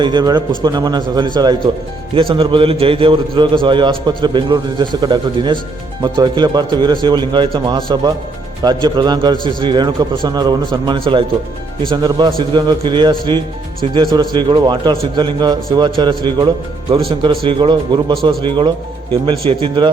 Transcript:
ಇದೇ ವೇಳೆ ಪುಷ್ಪ ನಮನ ಸಲ್ಲಿಸಲಾಯಿತು. ಇದೇ ಸಂದರ್ಭದಲ್ಲಿ ಜಯದೇವ ಹೃದ್ರೋಗ ಸಹಾಯ ಆಸ್ಪತ್ರೆ ಬೆಂಗಳೂರು ನಿರ್ದೇಶಕ ಡಾಕ್ಟರ್ ದಿನೇಶ್ ಮತ್ತು ಅಖಿಲ ಭಾರತ ವೀರಶೈವ ಲಿಂಗಾಯತ ಮಹಾಸಭಾ ರಾಜ್ಯ ಪ್ರಧಾನ ಕಾರ್ಯದರ್ಶಿ ಶ್ರೀ ರೇಣುಕಾ ಪ್ರಸನ್ನರವನ್ನು ಸನ್ಮಾನಿಸಲಾಯಿತು. ಈ ಸಂದರ್ಭ ಸಿದ್ಧಗಂಗಾ ಕಿರಿಯ ಶ್ರೀ ಸಿದ್ದೇಶ್ವರ ಶ್ರೀಗಳು, ವಾಟಾಳ್ ಸಿದ್ಧಲಿಂಗ ಶಿವಾಚಾರ್ಯ ಶ್ರೀಗಳು, ಗೌರಿಶಂಕರ ಶ್ರೀಗಳು, ಗುರುಬಸವ ಶ್ರೀಗಳು, ಎಂಎಲ್ಸಿ ಯತೀಂದ್ರ.